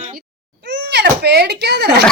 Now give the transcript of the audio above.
ഇങ്ങനെ പേടിക്കാതെ.